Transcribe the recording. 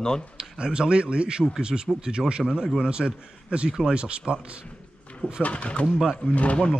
On. And it was a late, late show because we spoke to Josh a minute ago and I said, his equaliser spurt what felt like a comeback. I mean, we were 1-0.